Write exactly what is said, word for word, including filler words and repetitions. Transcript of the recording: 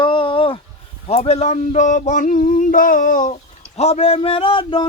হবে লন্ড বন্ড, হবে মেরুদণ্ড।